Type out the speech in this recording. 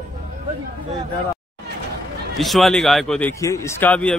इस वाली गाय को देखिए, इसका भी।